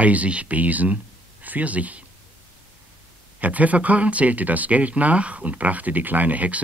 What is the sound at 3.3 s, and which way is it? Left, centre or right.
Speech, right.